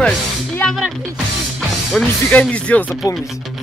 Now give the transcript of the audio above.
Я практически. Он нифига не сделал, запомните.